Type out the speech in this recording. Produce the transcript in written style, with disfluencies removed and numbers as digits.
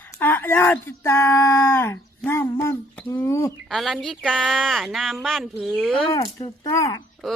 อายาจิตาน้ำมันคือ อรัญญิกา นามบ้านผือ เออถูกต้อง โอ